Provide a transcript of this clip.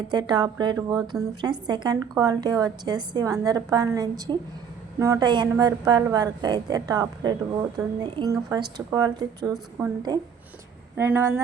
అయితే top rate పోతుంది friends. Second quality వచ్చేసి 100 రూపాయల నుంచి 180 రూపాయల వరకు అయితే టాప్ రేట్ పోతుంది. ఇంకా ఫస్ట్ క్వాలిటీ చూసుకుంటే రెండు వందల.